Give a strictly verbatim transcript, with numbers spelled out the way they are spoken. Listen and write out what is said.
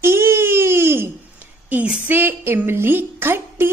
ई, ई से इमली खट्टी।